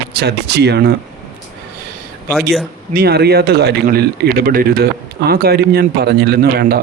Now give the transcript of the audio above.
ചതിച്ചിയാണ്. ഭാഗ്യ, നീ അറിയാത്ത കാര്യങ്ങളിൽ ഇടപെടരുത്. ആ കാര്യം ഞാൻ പറഞ്ഞില്ലെന്ന് വേണ്ട.